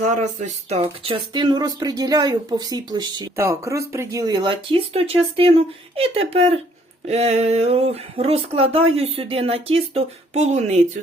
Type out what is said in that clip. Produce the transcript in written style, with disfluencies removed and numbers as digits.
Зараз ось так. Частину розподіляю по всій площі. Так, розподілила тісто частину і тепер розкладаю сюди на тісто полуницю.